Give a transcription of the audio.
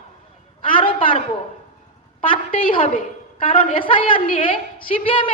আরও পারবো, পারতেই হবে। কারণ এসআইআর নিয়ে সিপিএম।